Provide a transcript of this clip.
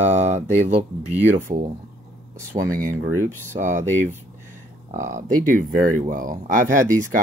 They look beautiful swimming in groups. They do very well. I've had these guys.